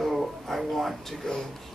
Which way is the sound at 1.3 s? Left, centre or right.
Left.